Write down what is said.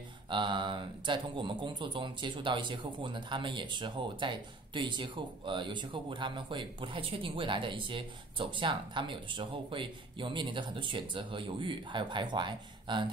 在通过我们工作中接触到一些客户呢，他们也时候在对一些客户，有些客户他们会不太确定未来的一些走向，他们有的时候会有面临着很多选择和犹豫，还有徘徊。